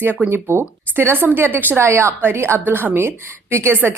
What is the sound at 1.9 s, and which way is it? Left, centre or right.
Speech, right.